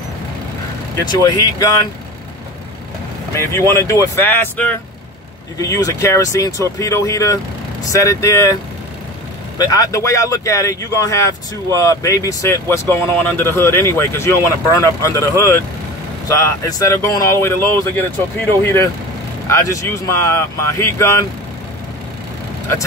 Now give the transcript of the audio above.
Get you a heat gun. I mean, if you want to do it faster, you can use a kerosene torpedo heater, set it there. But the way I look at it, you're going to have to babysit what's going on under the hood anyway, because you don't want to burn up under the hood. So instead of going all the way to Lowe's to get a torpedo heater, I just use my heat gun.